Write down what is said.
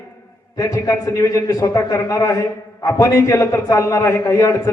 त्या ठिकाणचं नियोजन मी स्वतः करणार आहे. आपणही केलं तर चालणार आहे, काही अडचण.